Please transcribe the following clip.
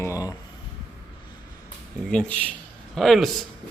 Allah. İlginç. Hayırlısı.